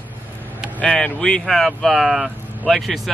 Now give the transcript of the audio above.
And we have, like she said,